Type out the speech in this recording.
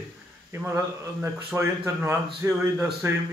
imala neku svoju internu akciju i da se im